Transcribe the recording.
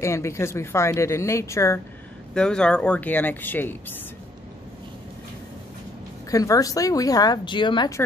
And because we find it in nature, those are organic shapes. Conversely, we have geometric.